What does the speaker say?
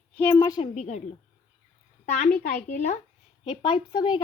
हे मशीन बिघडलं, तर आम्ही काय केलं, हे पाईप सगळे.